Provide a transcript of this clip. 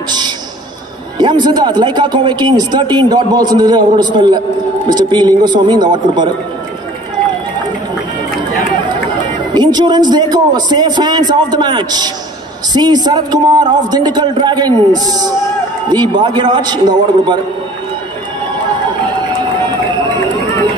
M Siddharth, Lyca Kovai Kings, 13 dot balls இருந்தது அவரோட ஸ்பெல்ல. Mister B Lingusamy இந்த award கொடுப்பாரு. Insurance Dekho, safe hands of the match. C Sarathkumar of Dindigul Dragons. V Bhagyaraj இந்த award கொடுப்பாரு.